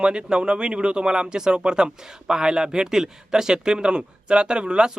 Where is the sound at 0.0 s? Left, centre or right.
Right.